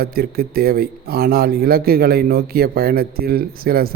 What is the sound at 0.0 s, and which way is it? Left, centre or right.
Speech, right.